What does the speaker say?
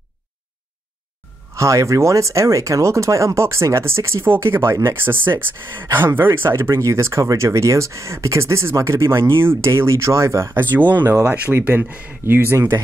Hi everyone, it's Eric and welcome to my unboxing at the 64GB Nexus 6. I'm very excited to bring you this coverage of videos because this is going to be my new daily driver. As you all know, I've actually been using the